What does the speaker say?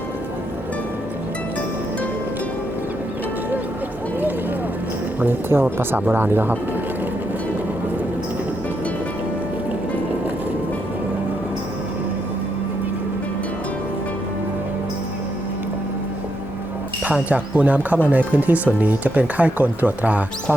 วันนี้เที่ยวปราสาทโบราณอีกแล้วครับ ผ่านจากคูน้ำเข้ามาในพื้นที่ส่วนนี้จะเป็นค่ายกลตรวจตราความ